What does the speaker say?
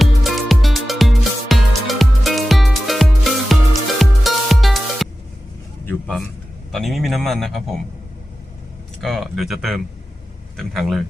อยู่ปั๊ม ตอนนี้ไม่มีน้ำมันนะครับผม ก็เดี๋ยวจะเติมถังเลย